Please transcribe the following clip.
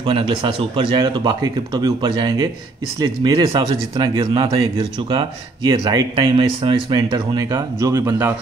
अगले साल से ऊपर जाएगा तो बाकी क्रिप्टो भी ऊपर जाएंगे। इसलिए मेरे हिसाब से जितना गिरना था ये गिर चुका, ये राइट टाइम है इस समय इसमें एंटर होने का। जो भी बंदा।